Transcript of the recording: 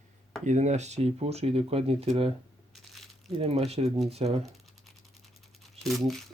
11,5, czyli dokładnie tyle, ile ma średnica.